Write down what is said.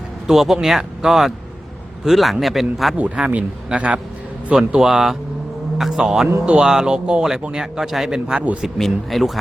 ตัวพวกนี้ก็ พื้นหลังเนี่ยเป็นพาร์ทวูด5มิลนะครับ ส่วนตัว อักษรตัวโลโก้อะไรพวกนี้ก็ใช้เป็นพาร์ทวูด10 มิลให้ลูกค้า